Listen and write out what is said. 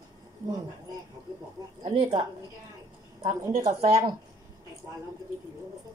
อันนี้ก็ ผัก อันนี้ก็แฟง แต่กว่าเราจะไปถึงเราก็